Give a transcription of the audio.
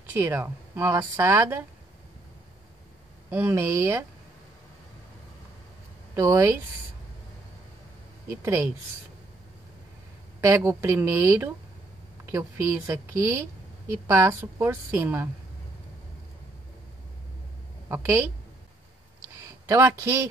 Tira, ó, uma laçada, um meia, dois e três. Pego o primeiro que eu fiz aqui e passo por cima, ok? Então aqui